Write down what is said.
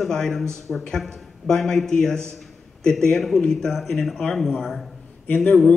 Of items were kept by my tias, Tete and Julita, in an armoire in their room.